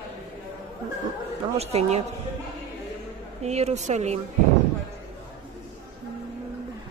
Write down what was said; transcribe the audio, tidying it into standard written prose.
А может и нет. Иерусалим.